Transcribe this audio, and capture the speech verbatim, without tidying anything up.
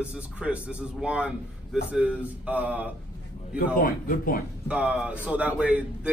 This is Chris. This is Juan. This is uh, you know, Good point, good point. Uh, so that way they.